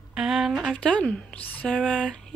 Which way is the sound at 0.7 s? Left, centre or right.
Centre.